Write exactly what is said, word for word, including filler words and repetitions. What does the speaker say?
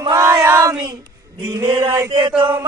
আমি দিনে রাইতে।